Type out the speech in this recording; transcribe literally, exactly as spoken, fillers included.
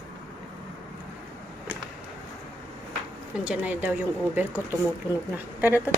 Andiyan na daw yung Uber ko, tumutunog na. Tara, tara.